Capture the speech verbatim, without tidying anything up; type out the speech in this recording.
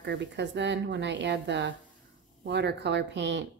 Because then when I add the watercolor paint,